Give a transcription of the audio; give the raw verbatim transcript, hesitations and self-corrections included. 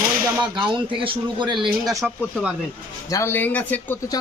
জামা, গাউন থেকে শুরু করে লেহেঙ্গা সব করতে পারবেন। যারা লেহেঙ্গা সেট করতে চান।